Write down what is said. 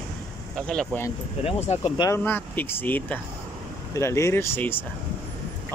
Plaza de la Fuente. Tenemos a comprar una pizzita de la Little Caesar.